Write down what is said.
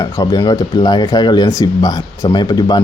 ขอบเหรียญก็จะเป็นลายคล้ายๆกับเหรียญ10 บาท สมัยปัจจุบัน